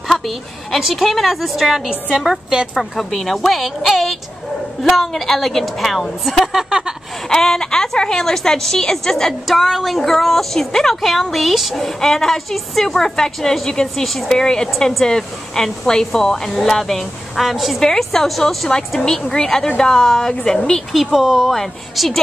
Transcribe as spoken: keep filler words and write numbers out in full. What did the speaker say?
Puppy, and she came in as a stray on December fifth from Covina, weighing eight long and elegant pounds. And as her handler said, she is just a darling girl. She's been okay on leash, and uh, she's super affectionate. As you can see, she's very attentive and playful and loving. Um, she's very social. She likes to meet and greet other dogs and meet people, and she